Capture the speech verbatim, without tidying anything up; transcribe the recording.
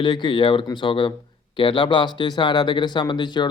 ലേക്ക് ഏവർക്കും സ്വാഗതം. കേരള ബ്ലാസ്റ്റേഴ്സ് ആരാധകരെ സംബന്ധിച്ചിടത്തോളം.